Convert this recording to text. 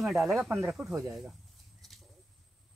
में डालेगा 15 फुट हो जाएगा।